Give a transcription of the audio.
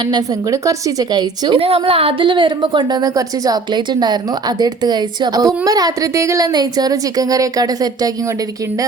അന്നസം കൂടി കുറച്ച് കഴിച്ചു. പിന്നെ നമ്മൾ ആദ്യം വരുമ്പോൾ കൊണ്ടുവന്ന കുറച്ച് ചോക്ലേറ്റ് ഉണ്ടായിരുന്നു, അതെടുത്ത് കഴിച്ചു. അപ്പൊ ഉമ്മ രാത്രിത്തേക്കുള്ള നെയ്ച്ചോറും ചിക്കൻ കറിയൊക്കെ അവിടെ സെറ്റാക്കി കൊണ്ടിരിക്കുന്നുണ്ട്.